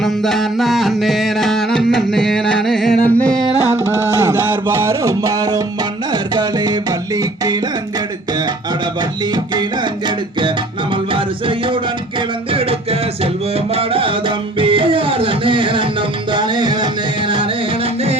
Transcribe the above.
தான் நானே நானே நானே நன்னே நானா. வாரும் வாரும் மன்னர்களே வள்ளி கிழங்கெடுக்க, அட வள்ளி கிழங்கெடுக்க, நம்ம வரிசையுடன் கிழங்கெடுக்க செல்வோமடா தம்பி. நன்னே நன்னம் தானே நன்னே நானே நன்னே.